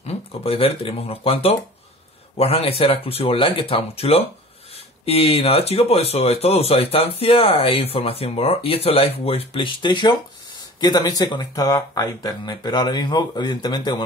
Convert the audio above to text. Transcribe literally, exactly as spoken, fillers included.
¿Mm? Como podéis ver, tenemos unos cuantos. Warhammer, ese era exclusivo online, que estaba muy chulo. Y nada, chicos, pues eso es todo. Uso a distancia, hay información. Y esto es la Live PlayStation, que también se conectaba a internet. Pero ahora mismo, evidentemente, como